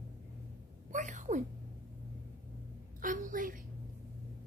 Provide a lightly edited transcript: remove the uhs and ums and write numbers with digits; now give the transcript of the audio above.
We're going. I'm leaving.